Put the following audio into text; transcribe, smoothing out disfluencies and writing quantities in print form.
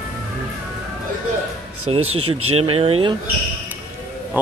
So this is your gym area.